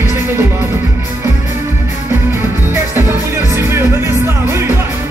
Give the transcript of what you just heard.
Isto em todo lado. Esta é para a mulher ciumenta desse lado, aí vai.